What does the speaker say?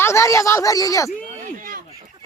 জাল ফেরিয়ে, জাল ফেরিয়ে, ইলিয়াস।